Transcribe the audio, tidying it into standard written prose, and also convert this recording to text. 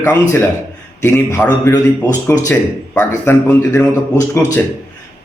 Councillor, তিনি ভারত বিরোধী post করছেন, পাকিস্তানপন্থীদের মতো পোস্ট করছেন।